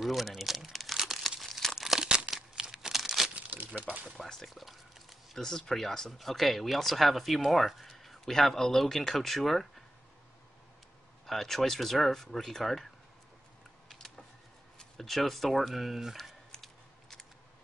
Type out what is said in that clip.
Ruin anything. Just rip off the plastic though. This is pretty awesome. Okay, we also have a few more. We have a Logan Couture, Choice Reserve rookie card. A Joe Thornton.